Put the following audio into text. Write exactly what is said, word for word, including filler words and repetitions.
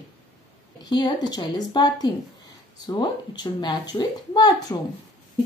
Here the child is bathing. So it should match with bathroom.